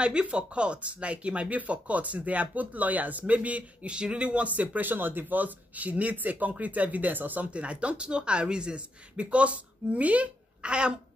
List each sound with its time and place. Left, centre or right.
0.0 s speech: right
4.6 s speech: right
7.5 s speech: right